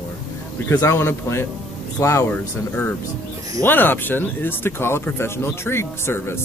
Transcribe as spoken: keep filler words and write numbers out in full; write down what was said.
Because I want to plant flowers and herbs. One option is to call a professional tree service.